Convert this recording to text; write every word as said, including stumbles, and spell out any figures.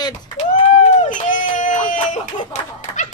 Woo! Yay!